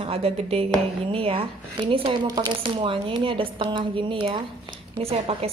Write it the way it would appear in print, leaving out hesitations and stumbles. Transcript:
Agak gede kayak gini ya. Ini saya mau pakai semuanya, ini ada setengah gini ya. Ini saya pakai.